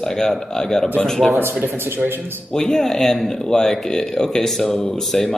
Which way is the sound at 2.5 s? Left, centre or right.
Centre.